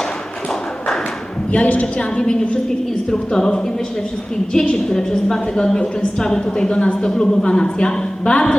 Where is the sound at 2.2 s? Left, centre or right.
Left.